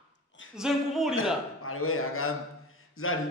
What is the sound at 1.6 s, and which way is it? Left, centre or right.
A man's voice, left.